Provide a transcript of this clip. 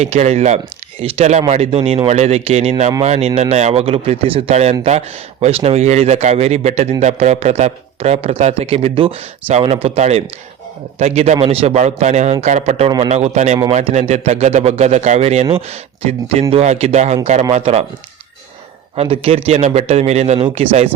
ಕೇಳಲಿಲ್ಲ. ಇಷ್ಟೆಲ್ಲ ಮಾಡಿದ್ದು ನೀನು ಒಳ್ಳೆಯದಕ್ಕೆ, ನಿನ್ನ ಅಮ್ಮ ನಿನ್ನನ್ನು ಯಾವಾಗಲೂ ಪ್ರೀತಿಸುತ್ತಾಳೆ ಅಂತ ವೈಷ್ಣವಿಗೆ ಹೇಳಿದ ಕಾವೇರಿ ಬೆಟ್ಟದಿಂದ ಪ್ರಪಾತಕ್ಕೆ ಬಿದ್ದು ಸಾವನ್ನಪ್ಪುತ್ತಾಳೆ. ತಗ್ಗಿದ ಮನುಷ್ಯ ಬಾಳುತ್ತಾನೆ, ಅಹಂಕಾರ ಪಟ್ಟವನು ಮಣ್ಣಾಗುತ್ತಾನೆ ಎಂಬ ಮಾತಿನಂತೆ ತಗ್ಗದ ಬಗ್ಗದ ಕಾವೇರಿಯನ್ನು ತಿಂದು ಹಾಕಿದ್ದ ಅಹಂಕಾರ ಮಾತ್ರ. ಅಂದು ಕೀರ್ತಿಯನ್ನು ಬೆಟ್ಟದ ಮೇಲಿಂದ ನೂಕಿ ಸಾಯಿಸ.